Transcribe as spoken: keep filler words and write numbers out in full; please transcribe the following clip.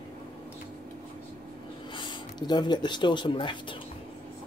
Don't forget there's still some left.